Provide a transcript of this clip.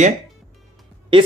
इस।